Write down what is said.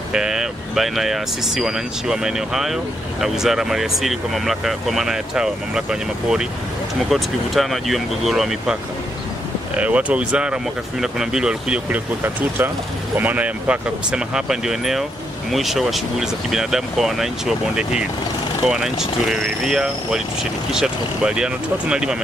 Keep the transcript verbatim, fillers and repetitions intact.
E, baina ya sisi wananchi wa maeneo hayo na Wizara ya Maliasili kwa mamlaka, kwa maana ya TAWA, mamlaka ya wanyamapori, tumekuwa tukivutana juu ya mgogoro wa mipaka. E, watu wa wizara mwaka elfu mbili na kumi na mbili walikuja kule kuweka tuta kwa maana ya mpaka, kusema hapa ndio eneo mwisho wa shughuli za kibinadamu kwa wananchi wa bonde hili. Kwa wananchi tuliridhia, walitushirikisha, tukakubaliana, tukawa tunalima.